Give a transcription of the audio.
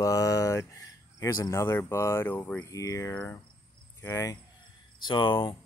Bud. Here's another bud over here. Okay, so.